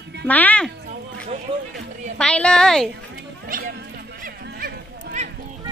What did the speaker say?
มา ไปเลย